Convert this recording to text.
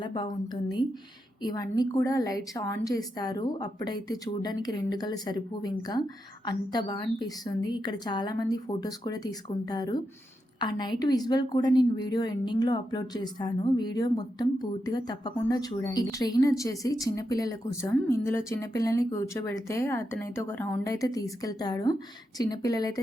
బాగుంటుంది. ఇవన్నీ కూడా లైట్స్ ఆన్ చేస్తారు. అప్పుడైతే చూడడానికి రెండు కళ్ళు సరిపోవు, ఇంకా అంత బాగా అనిపిస్తుంది. ఇక్కడ చాలామంది ఫొటోస్ కూడా తీసుకుంటారు. ఆ నైట్ విజువల్ కూడా నేను వీడియో ఎండింగ్లో అప్లోడ్ చేస్తాను. వీడియో మొత్తం పూర్తిగా తప్పకుండా చూడండి. ఈ ట్రైన్ వచ్చేసి చిన్నపిల్లల కోసం. ఇందులో చిన్నపిల్లల్ని కూర్చోబెడితే అతనైతే ఒక రౌండ్ అయితే తీసుకెళ్తాడు. చిన్నపిల్లలైతే.